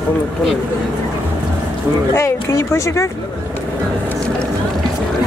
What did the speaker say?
Hey, can you push it, Kirk?